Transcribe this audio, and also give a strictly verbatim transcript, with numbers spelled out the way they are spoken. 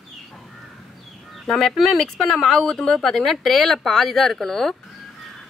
நம்ம எப்பவுமே மிக்ஸ் பண்ண மாவு ஊற்றும் போது பார்த்தீங்கன்னா ட்ரேல பாதி தான் இருக்கணும்.